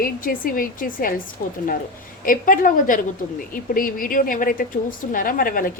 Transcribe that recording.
Wait చేసి wait చేసి అలసిపోతున్నారు. ఎప్పటిలోగా జరుగుతుంది? ఇప్పుడు ఈ వీడియోని ఎవరైతే చూస్తున్నారో మరి వాళ్ళకి.